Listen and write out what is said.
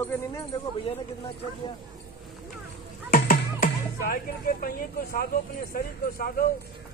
नहीं ना, देखो भैया ने कितना अच्छा किया। साइकिल के पहिए को साधो, अपने शरीर को साधो।